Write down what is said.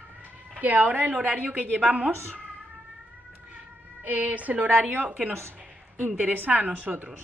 Que ahora el horario que llevamos es el horario que nos interesa a nosotros.